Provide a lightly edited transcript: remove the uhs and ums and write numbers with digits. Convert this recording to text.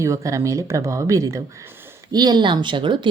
ಯುವಕರ ಮೇಲೆ ಪ್ರಭಾವ ಬೀರಿದವು. ಈ ಎಲ್ಲ ಅಂಶಗಳು.